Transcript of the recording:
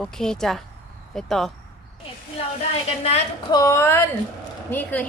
อเคจ้ะ ไปต่อ เห็ดที่เราได้กันนะทุกคน นี่คือ